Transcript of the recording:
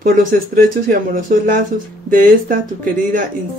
Por los estrechos y amorosos lazos de esta tu querida.